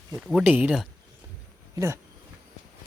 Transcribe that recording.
ಒಡ್ಡಿ ಇಡ ಇಡ.